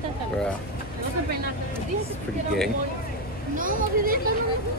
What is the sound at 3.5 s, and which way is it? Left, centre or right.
Speech, right.